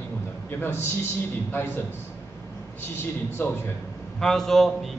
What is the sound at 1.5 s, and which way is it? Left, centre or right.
Speech, left.